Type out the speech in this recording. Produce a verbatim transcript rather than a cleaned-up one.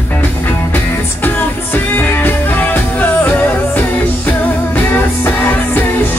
It's gonna take over. New sensation.